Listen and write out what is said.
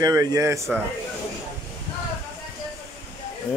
Qué belleza.